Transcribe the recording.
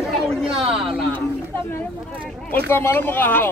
O nyala. O tsamaya le mora hao.